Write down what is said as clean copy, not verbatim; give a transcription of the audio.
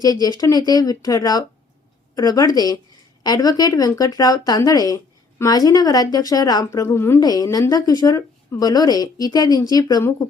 ज्येष्ठ नेते विठ्ठलराव रबडदे, ॲडव्होकेट व्यंकटराव तांदळे, माजी नगराध्यक्ष रामप्रभू मुंढे, नंदकिशोर बलोरे इत्यादींची प्रमुख.